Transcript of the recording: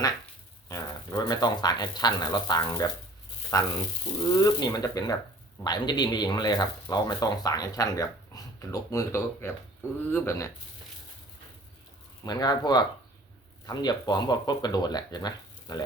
นะ โดยไม่ต้องสั่ง action นะเราสั่งแบบสั่นปึ๊บนี่มันจะเป็นแบบใบมันจะดิ้นไปเองมันเลยครับ เราไม่ต้องสั่ง action แบบกระดกมือกระดกแบบปึ๊บแบบเนี้ย เหมือนกับพวก ทำเหยียบปลอมพวกกบกระโดดแหละเห็นไหมนั่นแหละ